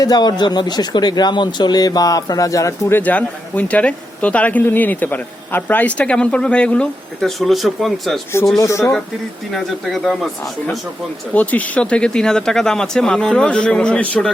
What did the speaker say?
যাওয়ার জন্য, বিশেষ করে গ্রাম অঞ্চলে বা আপনারা যারা ট্যুরে যান উইন্টারে, তো তারা কিন্তু নিয়ে নিতে পারেন। আর প্রাইসটা কেমন পড়বে ভাই এগুলো? এটা 1650, 2500 টাকা, 3000 টাকা দাম আছে, 1650। 2500 থেকে 3000 টাকা দাম আছে, মাত্র 1900 টাকা।